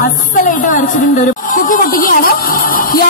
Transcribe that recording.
അസലായിട്ട് വരച്ചിട്ടുണ്ട്. ഒരു കുപ്പി പൊട്ടിക്കുകയാണ്.